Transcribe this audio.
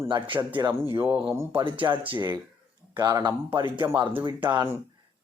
நட்சத்திரம், யோகம் படிச்சாச்சு. காரணம் படிக்க மறந்துவிட்டான்.